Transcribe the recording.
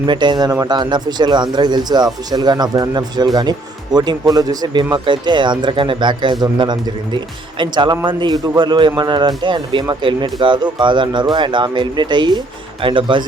Eliminate అయిందనమాట. అన్అఫీషియల్గా అందరికీ తెలుసు, అఫీషియల్ కానీ అన్అఫీషియల్ కానీ ఓటింగ్ పోల్లో చూస్తే భీమక్క అయితే అందరికన్నా బ్యాక్ అయితే ఉండడం జరిగింది. అండ్ చాలామంది యూట్యూబర్లు ఏమన్నారంటే అండ్ భీమక్క ఎలిమినేట్ కాదన్నారు. అండ్ ఆమె ఎలిమినేట్ అయ్యి అండ్ బజ్.